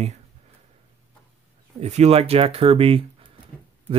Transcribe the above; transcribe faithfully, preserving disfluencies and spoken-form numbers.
If you like Jack Kirby,